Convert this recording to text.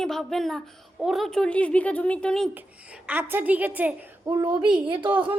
ভাববেন না, ওরও 40 বিঘা জমি তো নিক। আচ্ছা ঠিক আছে, ও লোভী, এ তো এখন।